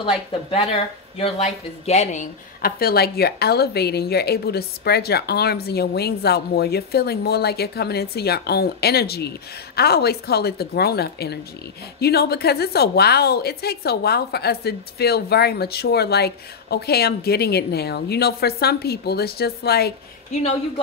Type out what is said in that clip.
Like the better your life is getting. I feel like you're elevating. You're able to spread your arms and your wings out more. You're feeling more like you're coming into your own energy. I always call it the grown-up energy, you know, because it takes a while for us to feel very mature. Like, okay, I'm getting it now. You know, for some people, it's just like, you know, you go